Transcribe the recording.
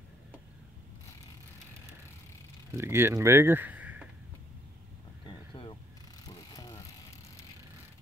Is it getting bigger? I can't tell with the current.